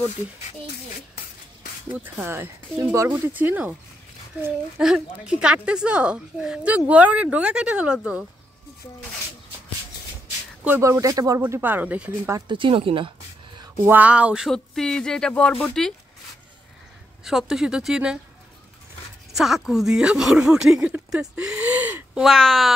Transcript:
বরবটি কোথায়? তুমি বরবটি চিনো? কি কাটতেছো? তুমি বরবটি ডোকা কেটে হলো তো। কই বরবটি? একটা বরবটি পারো দেখি, তুমি পারতো চিনো কিনা। ওয়াও, সত্যি যে এটা বরবটি, সপ্তর্ষি তো চিনে। চাকু দিয়ে বরবটি কাটতেছে। ওয়াও।